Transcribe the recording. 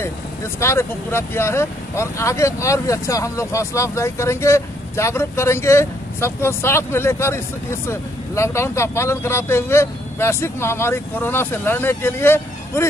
इस कार्य को पूरा किया है और आगे और भी अच्छा हम लोग हौसला अफजाई करेंगे, जागरूक करेंगे, सबको साथ में लेकर इस लॉकडाउन का पालन कराते हुए वैश्विक महामारी कोरोना से लड़ने के लिए पूरी।